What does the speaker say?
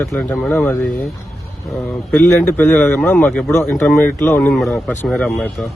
ఎట్లా అంటే మేడం, అది పెళ్లి అంటే పెళ్లి కాదు మేడం, మాకు ఎప్పుడో ఇంటర్మీడియట్ లో ఉండింది మేడం పరిచయం వేరే అమ్మాయితో.